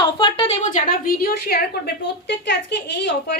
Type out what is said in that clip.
অফারটা দেবো, যারা ভিডিও শেয়ার করবে প্রত্যেককে আজকে এই অফার।